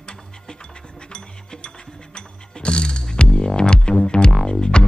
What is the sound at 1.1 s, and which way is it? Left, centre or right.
Music, left.